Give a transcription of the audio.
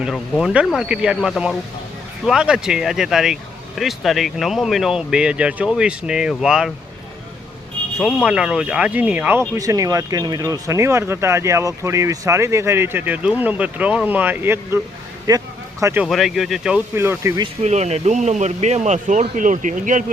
મિત્રો, ગોંડલ માર્કેટ યાર્ડમાં તમારું સ્વાગત છે. આજે તારીખ 30 તારીખ, નવમો મહિનો 2024ને વાર સોમવારના રોજ આજની આવક વિશેની વાત કરીએ મિત્રો, શનિવાર કરતાં આજે આવક થોડી એવી સારી દેખાઈ રહી છે. તે ડૂમ નંબર 3માં એક એક ખાંચો ભરાઈ ગયો છે, 14 પિલોરથી 20 પિલોર, અને ડૂમ નંબર 2માં 16 પિલોરથી 11.